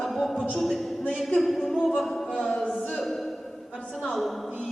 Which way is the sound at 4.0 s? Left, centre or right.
Centre.